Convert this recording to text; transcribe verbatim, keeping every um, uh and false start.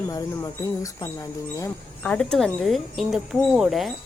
மருந்து மட்டும் யூஸ் பண்ணாதீங்க. அடுத்து வந்து இந்த பூவோட.